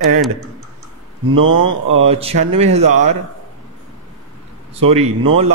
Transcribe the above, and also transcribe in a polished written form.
And 96,000, sorry, 9।